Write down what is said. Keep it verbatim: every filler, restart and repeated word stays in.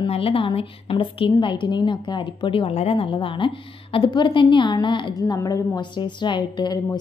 നല്ലതാണ്. നമ്മുടെ സ്കിൻ വൈറ്റനിങ്ങിനൊക്കെ അരിപ്പൊടി വളരെ നല്ലതാണ്. അതുപോലെ തന്നെയാണ് ഇത് നമ്മളൊരു മോയ്സ്ചറൈസറായിട്ട് ഒരു.